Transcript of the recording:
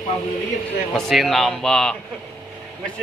Mesin nambah.